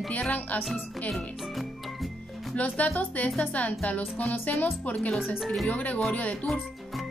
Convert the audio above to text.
Entierran a sus héroes. Los datos de esta santa los conocemos porque los escribió Gregorio de Tours.